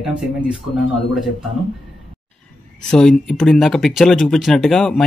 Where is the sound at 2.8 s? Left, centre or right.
Centre.